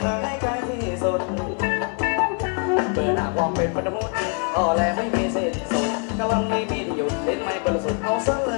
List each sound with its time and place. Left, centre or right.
1.0 s music: centre